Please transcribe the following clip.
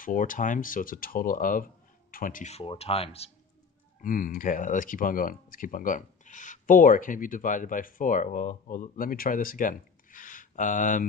4 times, so it's a total of 24 times. Okay, let's keep on going. Let's keep on going. 4, can it be divided by 4? Well, let me try this again.